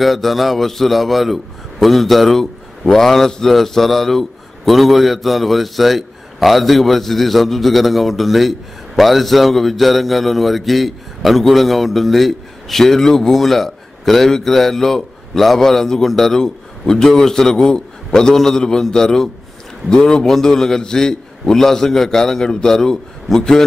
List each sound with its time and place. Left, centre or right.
0.0 s a man's voice: centre